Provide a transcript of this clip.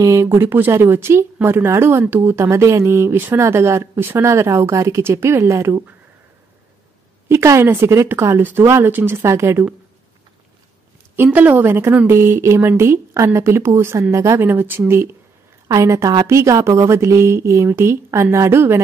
గుడి పూజారి వచ్చి మరునాడు వంతు తమదే అని విశ్వనాథరావు గారికి చెప్పి వెళ్లారు. ఇక ఆయన సిగరెట్టు కాలుస్తూ ఆలోచించసాగాడు. ఇంతలో వెనక నుండి ఏమండి అన్న పిలుపు సన్నగా వినవచ్చింది. ఆయన తాపీగా పొగ వదిలి ఏమిటి అన్నాడు.